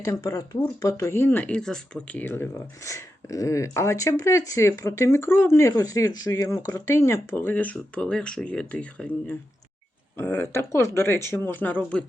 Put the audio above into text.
Температуру, потогінна і заспокійлива. А чабрець протимікробний, розріджує мокротиння, полегшує дихання. Також, до речі, можна робити.